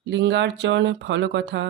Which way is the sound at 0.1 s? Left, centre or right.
Right.